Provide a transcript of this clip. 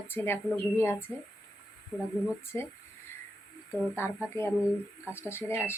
ছেলে এখনও ঘুমিয়ে আছে, ওরা ঘুমোচ্ছে। তো তার ফাঁকে আমি কাজটা সেরে আসি।